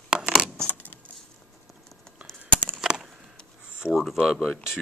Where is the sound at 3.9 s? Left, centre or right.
Centre.